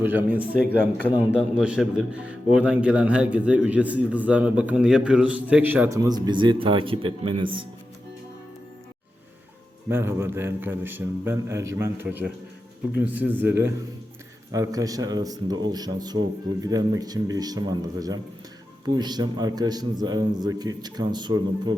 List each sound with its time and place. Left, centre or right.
0.0 s a man's voice: centre
9.9 s a man's voice: centre